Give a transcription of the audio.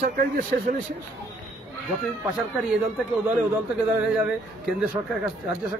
পাচারকারীদের শেষ হলে শেষ। যতই পাচারকারী এ দল থেকে ও দলে, ও দল থেকে দলে যাবে, কেন্দ্র সরকারের কাছ, রাজ্য সরকার।